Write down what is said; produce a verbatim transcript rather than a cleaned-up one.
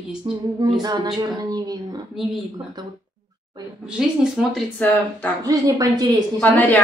Есть Ну да, наверное, не видно. Не видно. Как-то вот в жизни смотрится так. В жизни поинтереснее. По.